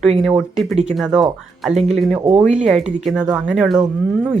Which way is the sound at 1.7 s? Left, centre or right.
Right.